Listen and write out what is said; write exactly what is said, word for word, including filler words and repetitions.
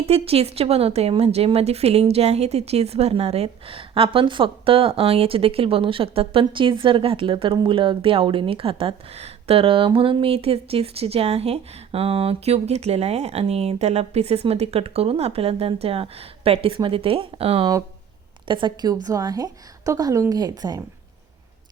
इथे चीजचे बनवते, म्हणजे मध्ये फिलिंग जे आहे ते चीज भरणार आहेत. आपण फक्त याचे देखील बनवू शकतात, पण चीज जर घातलं तर मुलं अगदी आवडीने खातात. तर म्हणून मी इथे चीजचे जे आहे क्यूब घेतलेला आहे आणि त्याला पीसेसमध्ये कट करून आपल्याला त्यांच्या पॅटीसमध्ये ते त्याचा क्यूब जो आहे तो घालून घ्यायचा आहे.